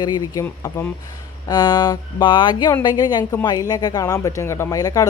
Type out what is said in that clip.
കയറിയിരിക്കും. അപ്പം ഭാഗ്യമുണ്ടെങ്കിൽ ഞങ്ങൾക്ക് മയിലിനെയൊക്കെ കാണാൻ പറ്റും കേട്ടോ. മയിലൊക്കെ.